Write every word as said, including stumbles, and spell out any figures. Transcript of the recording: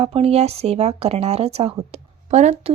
आपण या सेवा करणारच आहोत, परंतु.